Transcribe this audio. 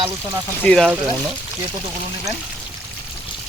আলোচনা চিরা আছে মনে হয়। কে কতগুলো নেবেন।